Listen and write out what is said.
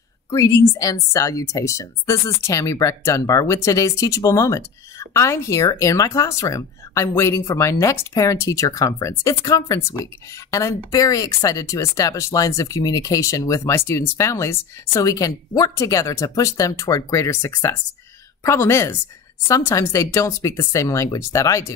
Greetings and salutations. This is Tami Brecht Dunbar with today's Teachable Moment. I'm here in my classroom. I'm waiting for my next parent-teacher conference. It's conference week, and I'm very excited to establish lines of communication with my students' families so we can work together to push them toward greater success. Problem is, sometimes they don't speak the same language that I do.